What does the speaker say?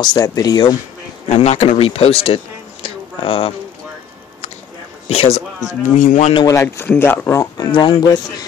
That video. I'm not going to repost it because you want to know what I got wrong with?